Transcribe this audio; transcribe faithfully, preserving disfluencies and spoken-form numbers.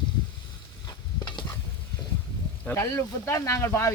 கல்லுப்பு தான் நாங்கள் பாவி.